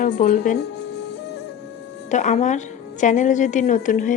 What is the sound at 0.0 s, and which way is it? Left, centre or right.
Speech, left.